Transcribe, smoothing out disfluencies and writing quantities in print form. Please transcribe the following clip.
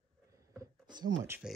So much faith.